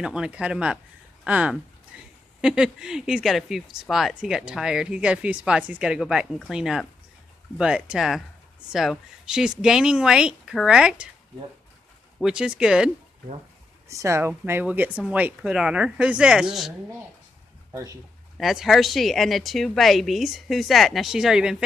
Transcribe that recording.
Don't want to cut him up. He's got a few spots. He got tired. He's got a few spots he's got to go back and clean up. But so she's gaining weight, correct? Yep. Which is good. Yeah. So maybe we'll get some weight put on her. Who's this? You're next. Hershey. That's Hershey and the two babies. Who's that? Now she's already been fed.